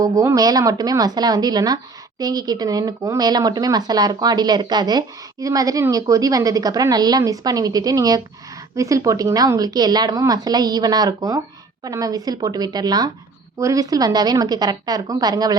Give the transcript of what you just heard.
போகும். மேலே மட்டுமே மசாலா வந்து இல்லைன்னா தேங்கிக்கிட்டு நின்றுக்கும். மேலே மட்டுமே மசாலா இருக்கும், அடியில் இருக்காது. இது மாதிரி நீங்கள் கொதி வந்ததுக்கப்புறம் நல்லா மிக்ஸ் பண்ணி விட்டுட்டு நீங்கள் விசில் போட்டிங்கன்னா உங்களுக்கு எல்லா இடமும் மசாலா ஈவனாக இருக்கும். இப்போ நம்ம விசில் போட்டு விட்டுடலாம். ஒரு விசில் வந்தாவே நமக்கு கரெக்டாக இருக்கும். பாருங்கள்.